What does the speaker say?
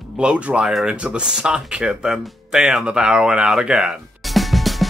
blow dryer into the socket, then bam, the power went out again.